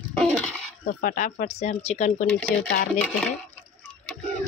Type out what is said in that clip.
तो फटाफट से हम चिकन को नीचे उतार लेते हैं।